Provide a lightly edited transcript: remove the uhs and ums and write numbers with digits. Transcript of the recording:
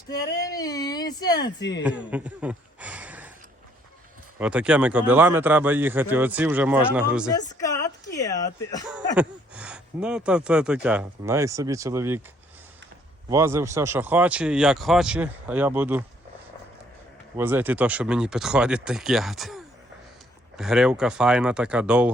4 місяці. Отакими кобилами треба їхати, оці вже можна грузити. Це вам не скатки, а ти. Ну, то це таке. Най собі чоловік возив все, що хоче, як хоче, а я буду возити те, що мені підходить, таке. Гривка файна, така довга.